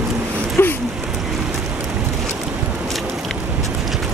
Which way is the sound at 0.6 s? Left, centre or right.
Left.